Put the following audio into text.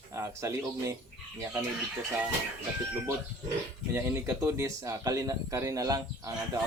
Sa liog ni nya kani dito sa dapit lubot. Nya ini katudis kari na lang ang.